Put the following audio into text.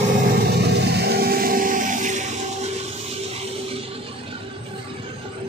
(no speech)